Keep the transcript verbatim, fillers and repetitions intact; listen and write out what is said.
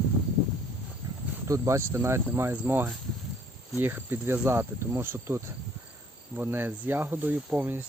Тут, бачите, навіть немає змоги їх підв'язати, тому що тут вони з ягодою повністю.